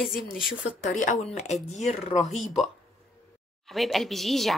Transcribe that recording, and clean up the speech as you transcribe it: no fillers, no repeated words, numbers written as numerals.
لازم نشوف الطريقة والمقادير رهيبة. حبايب قلبي جيجي.